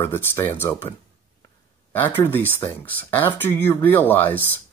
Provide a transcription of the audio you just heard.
That stands open. After these things, after you realize